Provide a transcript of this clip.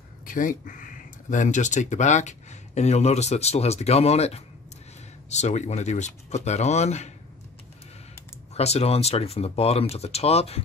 Okay, then just take the back, and you'll notice that it still has the gum on it. So what you want to do is put that on, press it on starting from the bottom to the top.